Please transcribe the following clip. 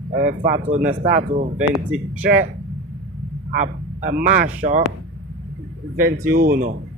Fatto in stato 23 a marzo 21.